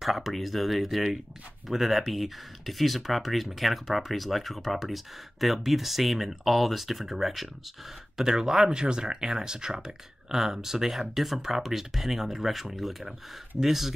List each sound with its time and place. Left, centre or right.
0.0 s speech: centre